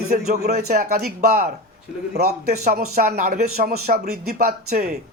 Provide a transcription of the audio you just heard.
যোগ রয়েছে একাধিকবার। রক্তের সমস্যা, নার্ভের সমস্যা বৃদ্ধি পাচ্ছে।